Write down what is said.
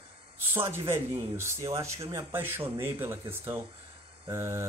Só de velhinhos. Eu acho que eu me apaixonei pela questão.